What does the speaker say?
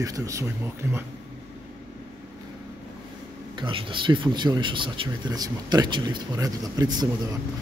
Lifte u svojim oknima. Kažu da svi funkcionišu, sad ćemo vidjeti recimo treći lift po redu, da pritisnemo da vam.